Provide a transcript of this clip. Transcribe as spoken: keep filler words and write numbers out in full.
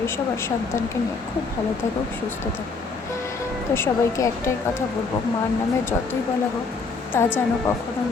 সবার সন্তানকে নিয়ে খুব ভালো থাকুক, সুস্থ থাকুক। তো সবাইকে একটাই কথা বলবো, মার নামে যতই বলা হোক তা যেন কখনো।